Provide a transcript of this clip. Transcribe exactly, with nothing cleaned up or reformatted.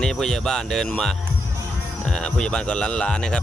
นี่ผู้ใหญ่บ้านเดินมา อ่าผู้ใหญ่บ้านก็หลานๆนะครับ